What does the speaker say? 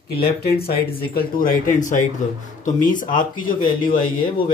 कि left hand side is equal to right hand side दो, तो मीन्स आपकी जो वैल्यू आई है वो।